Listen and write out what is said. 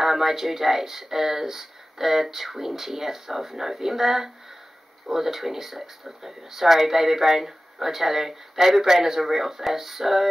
My due date is the 20th of November or the 26th of November. Sorry, baby brain, I tell you, baby brain is a real thing. So